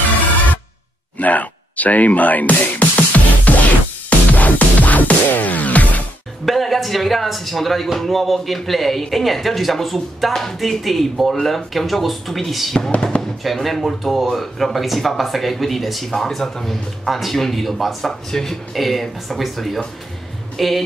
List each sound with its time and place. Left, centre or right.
1.1 s music: left
6.4 s speech: centre